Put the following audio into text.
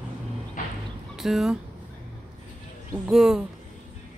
2, go.